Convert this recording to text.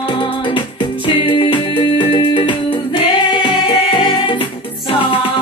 To this song.